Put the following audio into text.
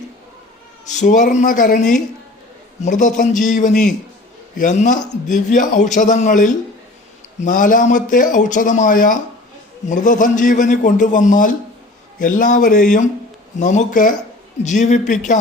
സുവർണകരണി, മൃതസഞ്ജീവനി എന്ന ദിവ്യ ഔഷധങ്ങളിൽ നാലാമത്തെ ഔഷധമായ മൃതസഞ്ജീവനി കൊണ്ടുവന്നാൽ എല്ലാവരെയും നമുക്ക് ജീവിപ്പിക്കാം.